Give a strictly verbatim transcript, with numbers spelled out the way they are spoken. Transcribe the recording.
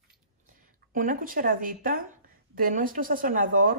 Una cucharadita de nuestro sazonador.